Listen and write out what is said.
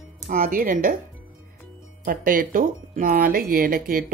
ആദ്യം 2 പട്ടയിട്ടു, 4 ഏലക്കയിട്ടു.